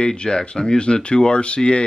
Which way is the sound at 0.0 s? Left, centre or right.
Left.